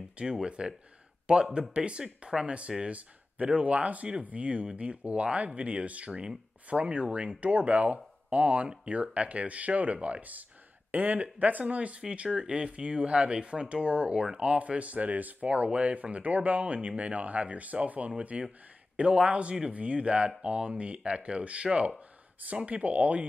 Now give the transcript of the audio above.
Do with it. But the basic premise is that it allows you to view the live video stream from your Ring doorbell on your Echo Show device. And that's a nice feature if you have a front door or an office that is far away from the doorbell and you may not have your cell phone with you. It allows you to view that on the Echo Show. Some people